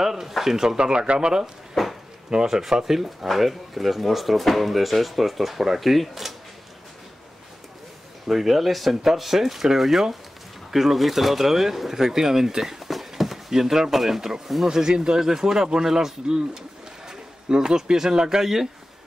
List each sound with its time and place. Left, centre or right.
0.0 s speech: centre
0.7 s speech: right
1.8 s a sound: centre
2.3 s speech: centre
3.3 s speech: centre
8.3 s speech: centre